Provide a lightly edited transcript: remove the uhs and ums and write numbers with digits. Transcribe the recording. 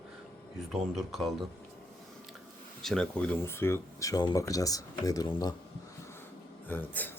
%14 kaldı. İçine koyduğumuz suyu şu an bakacağız ne durumda. Evet.